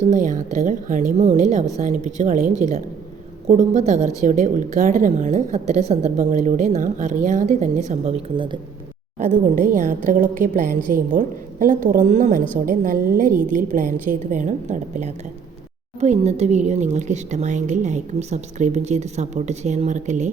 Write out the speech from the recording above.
യാത്രകൾ ഹണിമൂണിൽ അവസാനിപ്പിച്ചു കളയും ചിലർ. കുടുംബ തകർച്ചയുടെ ഉദ്ഘാടനമാണ് അത്തരം സന്ദർഭങ്ങളിലൂടെ നാം അറിയാതെ തന്നെ സംഭവിക്കുന്നത്. അതുകൊണ്ട് യാത്രകളൊക്കെ പ്ലാൻ ചെയ്യുമ്പോൾ നല്ല തുറന്ന മനസ്സോടെ നല്ല രീതിയിൽ പ്ലാൻ ചെയ്ത് വേണം നടപ്പിലാക്കാൻ. അപ്പോൾ ഇന്നത്തെ വീഡിയോ നിങ്ങൾക്ക് ഇഷ്ടമായെങ്കിൽ ലൈക്കും സബ്സ്ക്രൈബും ചെയ്ത് സപ്പോർട്ട് ചെയ്യാൻ മറക്കല്ലേ.